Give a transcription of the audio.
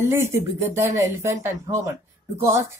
Is the bigger than elephant and human because